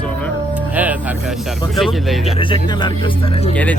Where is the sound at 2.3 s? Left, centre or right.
Centre.